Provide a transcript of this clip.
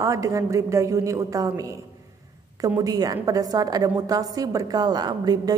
dengan Bripda Yuni Utami. Kemudian pada saat ada mutasi berkala, Bripda